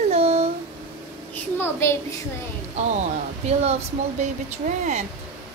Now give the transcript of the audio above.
Pillow. Small baby shrimp. Oh, pillow of small baby shrimp.